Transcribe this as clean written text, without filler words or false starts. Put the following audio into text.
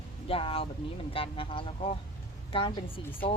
ยาวแบบนี้เหมือนกันนะคะ แล้วก็ ก้านเป็นสีส้ม